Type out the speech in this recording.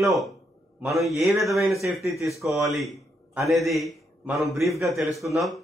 లో మనం ఏ విధమైన సేఫ్టీ తీసుకోవాలి అనేది మనం బ్రీఫ్గా తెలుసుకుందాం.